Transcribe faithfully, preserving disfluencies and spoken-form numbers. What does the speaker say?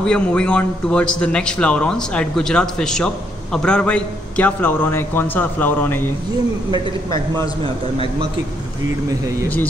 We are moving on towards the next flowerhorns at Gujarat Fish Shop. Abrar भाई, क्या फ्लावरॉन है, कौन सा फ्लावरॉन है ये? ये मेटेलिक मैग्माज में आता है, मैग्मा की ब्रीड में है ये। जी।